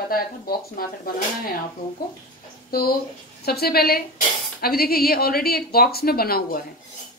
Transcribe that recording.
बताया था box method बनाना है आप लोगों को। तो सबसे पहले अभी देखिए ये ऑलरेडी एक बॉक्स में बना हुआ है।